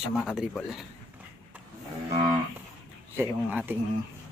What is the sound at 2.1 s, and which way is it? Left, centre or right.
Cattle, centre.